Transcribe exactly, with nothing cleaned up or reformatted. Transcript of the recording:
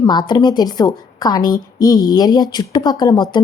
మాత్రమే తెలుసు. కానీ ఈ ఏరియా చుట్టుపక్కల మొత్తం.